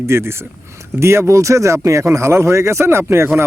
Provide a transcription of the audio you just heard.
দিয়ে দিছে, দিয়া বলছে যে আপনি এখন হালাল হয়ে গেছেন, আপনি এখন।